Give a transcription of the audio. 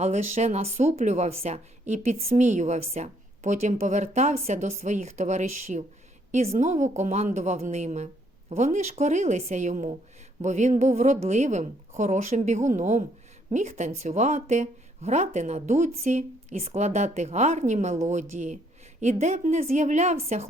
Лише насуплювався і підсміювався, потім повертався до своїх товаришів і знову командував ними. Вони ж корилися йому, бо він був вродливим, хорошим бігуном, міг танцювати, грати на дудці і складати гарні мелодії. І де б не з'являвся.